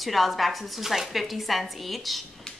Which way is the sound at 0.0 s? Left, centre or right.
Centre.